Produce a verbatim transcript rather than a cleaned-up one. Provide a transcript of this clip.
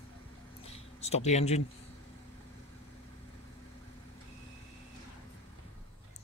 Stop the engine.